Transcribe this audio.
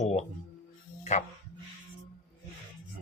ปู ครับ